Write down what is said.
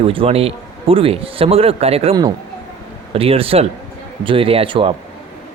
ઉજવણી પૂર્વે સમગ્ર કાર્યક્રમનું રિહર્સલ જોઈ રહ્યા છો આપ.